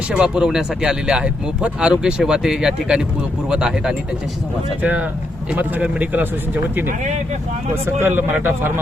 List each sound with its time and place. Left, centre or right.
0.3 s speech: centre
4.8 s speech: right
7.9 s speech: right